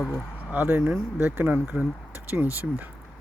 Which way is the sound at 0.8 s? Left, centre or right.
Centre.